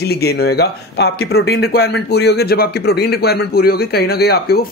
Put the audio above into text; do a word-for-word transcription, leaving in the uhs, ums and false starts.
Gain होएगा, आपकी protein requirement पूरी होगी। जब आपकी प्रोटीन रिक्वायरमेंट पूरी होगी, कहीं ना कहीं आपके वो।